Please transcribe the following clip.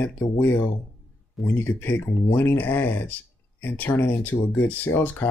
The wheel when you could pick winning ads and turn it into a good sales copy.